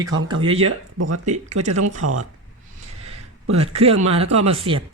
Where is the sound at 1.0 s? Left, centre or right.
Right.